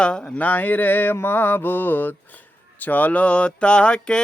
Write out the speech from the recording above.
নাই রে মাবুদ, চলো তাকে।